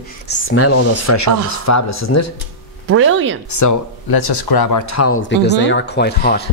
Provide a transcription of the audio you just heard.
Smell all those fresh herbs. It's fabulous, isn't it? Brilliant. So let's just grab our towels because they are quite hot.